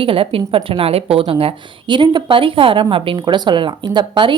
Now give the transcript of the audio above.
பின்பற்றினாலே போதுங்க. 2 பரிகாரம் அப்படின்னு கூட சொல்லலாம். இந்த